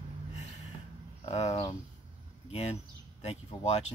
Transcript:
Again, thank you for watching.